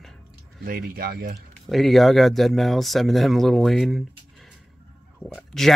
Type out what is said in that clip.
Lady Gaga. Lady Gaga, Deadmau5, Eminem, Lil Wayne.